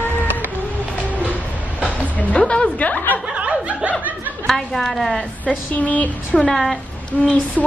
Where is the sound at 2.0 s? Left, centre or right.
Left.